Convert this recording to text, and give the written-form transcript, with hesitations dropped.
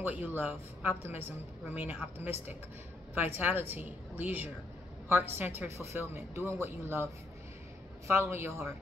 What you love, optimism, remaining optimistic, vitality, leisure, heart-centered fulfillment, doing what you love, following your heart.